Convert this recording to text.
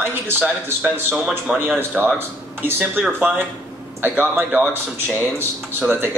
He decided to spend so much money on his dogs, he simply replied, "I got my dogs some chains so that they